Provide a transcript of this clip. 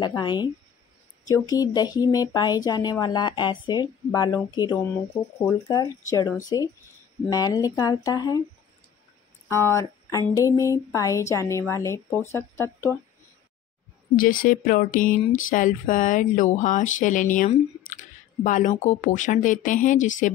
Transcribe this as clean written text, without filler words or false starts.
लगाएं, क्योंकि दही में पाए जाने वाला एसिड बालों के रोमों को खोलकर जड़ों से मैल निकालता है और अंडे में पाए जाने वाले पोषक तत्व जैसे प्रोटीन, सल्फर, लोहा, सेलेनियम बालों को पोषण देते हैं, जिससे।